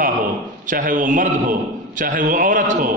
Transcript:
हो, चाहे वो मर्द हो, चाहे वो औरत हो।